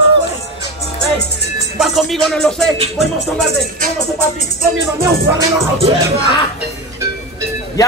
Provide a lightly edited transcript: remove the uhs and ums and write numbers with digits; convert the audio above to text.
Ey, va conmigo, no lo sé. Voy mozo verde, voy mozo papi, comiéndome un Ferrero Rocher. Ya.